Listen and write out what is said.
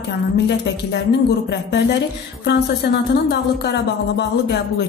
Partiyanın millət vəkillərinin qrup rəhbərləri Fransa Senatının Dağlıq Qarabağla bağlı qəbul